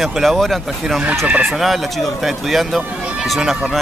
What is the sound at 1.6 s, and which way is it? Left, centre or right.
Speech, centre.